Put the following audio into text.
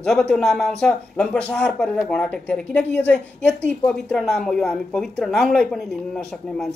जब त्यो नाम आउँछ लम्पसार परेर घोडा टेक्थे अरे, किनकि यो चाहिँ यति पवित्र नाम हो, यो हामी पवित्र नामलाई पनि लिन नसक्ने मान्छे।